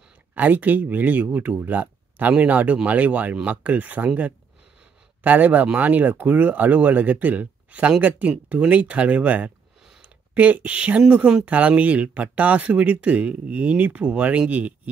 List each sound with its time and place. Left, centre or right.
0.3 s speech: right